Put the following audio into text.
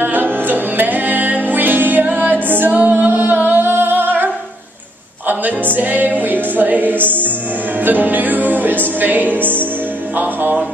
The man we adore. On the day we place the newest face on.